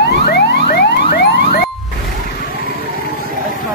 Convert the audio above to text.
(no speech)